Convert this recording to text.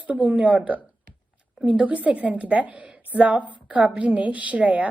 Bulunuyordu. 1982'de Zaaf, Cabrini, Scirea.